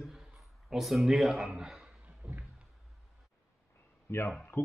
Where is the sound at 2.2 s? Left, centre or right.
Centre.